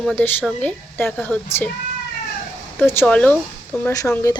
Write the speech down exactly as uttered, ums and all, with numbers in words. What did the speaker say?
তোমাদের সঙ্গে দেখা হচ্ছে। তো চলো তোমরা সঙ্গে।